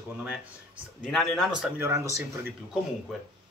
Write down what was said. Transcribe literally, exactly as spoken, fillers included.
Secondo me di anno in anno sta migliorando sempre di più. Comunque.